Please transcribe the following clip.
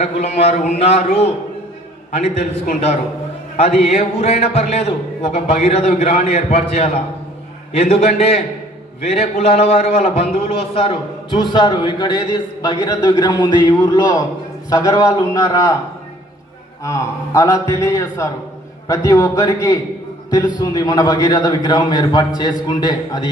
కులం వారు ఉన్నారు అని తెలుసుకుంటారు. అది ఏ ఊరైనా పర్లేదు, ఒక భగీరథ విగ్రహాన్ని ఏర్పాటు చేయాలా. ఎందుకంటే వేరే కులాల వారు వాళ్ళ బంధువులు వస్తారు, చూస్తారు, ఇక్కడ ఏది భగీరథ విగ్రహం ఉంది, ఈ ఊర్లో సగర్ వాళ్ళు ఉన్నారా, అలా తెలియజేస్తారు. ప్రతి ఒక్కరికి తెలుస్తుంది మన భగీరథ విగ్రహం ఏర్పాటు చేసుకుంటే అది.